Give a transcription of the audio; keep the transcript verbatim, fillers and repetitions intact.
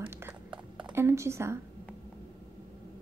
E non ci sa.